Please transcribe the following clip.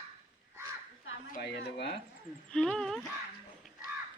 पायल वा.